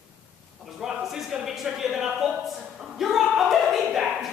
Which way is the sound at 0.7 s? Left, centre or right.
Centre.